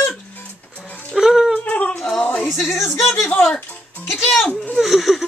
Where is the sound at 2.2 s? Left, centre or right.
Left.